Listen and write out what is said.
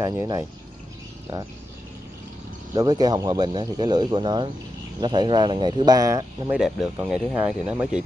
Như thế này. Đó. Đối với cây hồng Hòa Bình thì cái lưỡi của nó phải ra là ngày thứ ba nó mới đẹp được, còn ngày thứ hai thì nó mới chỉ.